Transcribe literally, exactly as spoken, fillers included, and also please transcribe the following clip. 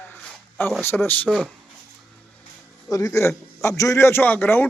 આવા સરસ રીતે આપ જોઈ રહ્યા છો આ ગ્રાઉન્ડ.